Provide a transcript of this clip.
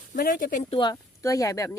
ไม่ได้จะเป็นตัวใหญ่แบบนี้